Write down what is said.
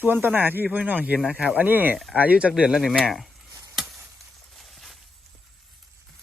ส่วนต้นหน้าที่พ่อพี่น้องเห็นนะครับ อันนี้อายุจักเดือนแล้วนี่แม่